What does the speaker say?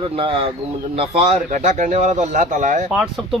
नफा और घटा करने वाला तो अल्लाह ताला है। पार्ट सब तो।